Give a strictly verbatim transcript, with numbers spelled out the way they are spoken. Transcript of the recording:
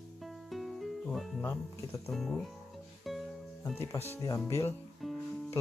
dua puluh enam, kita tunggu. Nanti pas diambil.